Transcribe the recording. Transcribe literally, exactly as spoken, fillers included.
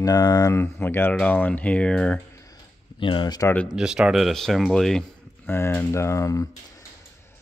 Nine. We got it all in here. You know, started just started assembly, and um,